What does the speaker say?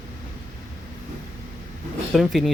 ഇത്രയും.